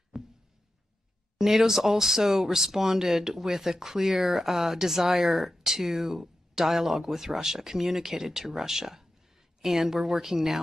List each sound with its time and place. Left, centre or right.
0.1 s heart sounds: centre
1.4 s speech: centre